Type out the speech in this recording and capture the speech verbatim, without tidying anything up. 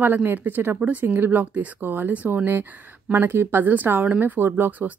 వాళ్ళకి నేర్పించేటప్పుడు single block తీసుకోవాలి. So నే మనకి పజిల్స్ రావడమే ఫోర్ బ్లాక్స్ వస్తాయి.